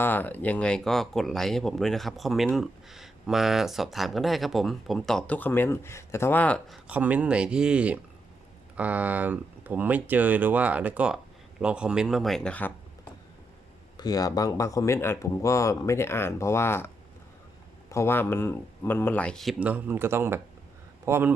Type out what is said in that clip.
ยังไงก็กดไลค์ให้ผมด้วยนะครับ คอมเมนต์ มาสอบถามกันได้ครับผม ผมตอบทุกคอมเมนต์ แต่ถ้าว่าคอมเมนต์ไหนที่ ผมไม่เจอหรือว่าอะไรก็ลองคอมเมนต์มาใหม่นะครับ เผื่อบางคอมเมนต์อาจผมก็ไม่ได้อ่าน เพราะว่า มันหลายคลิปเนาะมันก็ต้องแบบ เพราะว่ามัน